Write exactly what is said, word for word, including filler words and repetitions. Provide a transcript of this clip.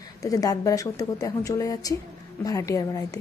তো যে দাঁত ব্রাশ করতে করতে এখন চলে যাচ্ছি ভাড়াটিয়ার বাড়িতে।